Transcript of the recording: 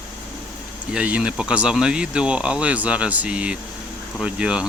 Я її не показав на відео, але зараз її продіагностую.